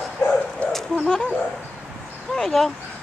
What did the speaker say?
Another. There you go.